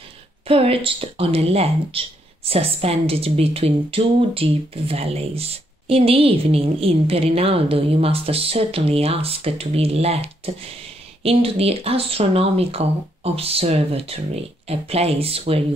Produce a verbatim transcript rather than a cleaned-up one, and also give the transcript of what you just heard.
Perched on a ledge suspended between two deep valleys. In the evening in Perinaldo you must certainly ask to be let into the astronomical observatory, a place where you